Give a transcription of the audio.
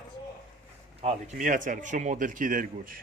هاليك 100,000. شو موديل كي داير كوتشي.